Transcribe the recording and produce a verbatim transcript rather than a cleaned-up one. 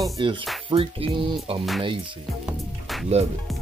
Is freaking amazing. Love it.